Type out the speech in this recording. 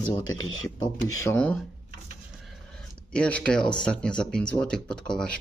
Zł się popiszą. Jeszcze ostatnia za 5 zł, podkowa.